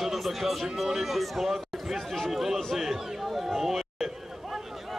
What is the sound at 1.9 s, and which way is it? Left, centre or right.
Speech, centre.